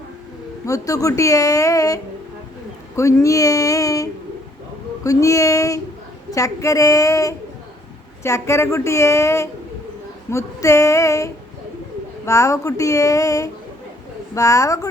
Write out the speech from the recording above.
മുത്തുക്കുട്ടിയേ, കുഞ്ഞിയേ, കുഞ്ഞിയേ, ചക്കരേ, ചക്കരക്കുട്ടിയേ, മുത്തേ, വാവക്കുട്ടിയേ, വാവക്കുട്ടി.